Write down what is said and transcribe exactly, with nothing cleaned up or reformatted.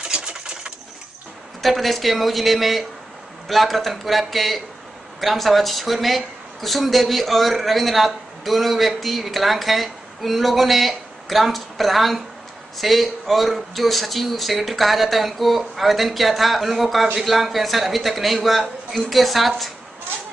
उत्तर प्रदेश के मऊ जिले में ब्लॉक रतनपुरा के ग्राम सभा छिछोर में कुसुम देवी और रविंद्रनाथ दोनों व्यक्ति विकलांग हैं। उन लोगों ने ग्राम प्रधान से और जो सचिव सेक्रेटरी कहा जाता है उनको आवेदन किया था। उन लोगों का विकलांग पेंशन अभी तक नहीं हुआ। इनके साथ।